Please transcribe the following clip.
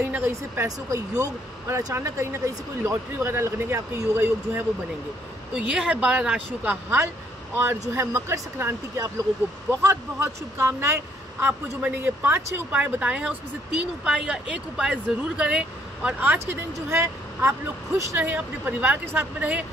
कहीं ना कहीं से पैसों का योग और अचानक कहीं ना कहीं से कोई लॉटरी वगैरह लगने के आपके योगायोग जो है वो बनेंगे। तो ये है 12 राशियों का हाल। और जो है मकर संक्रांति की आप लोगों को बहुत बहुत शुभकामनाएं। आपको जो मैंने ये 5-6 उपाय बताए हैं उसमें से 3 उपाय या एक उपाय ज़रूर करें। और आज के दिन जो है आप लोग खुश रहें, अपने परिवार के साथ में रहें।